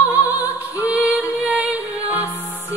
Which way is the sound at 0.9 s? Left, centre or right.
Right.